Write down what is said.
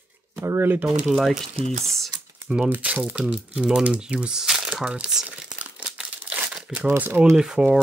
I really don't like these non-token, non-use cards, because only for